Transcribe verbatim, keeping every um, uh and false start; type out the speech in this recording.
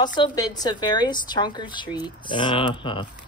Also been to various trunk or treats. Uh-huh.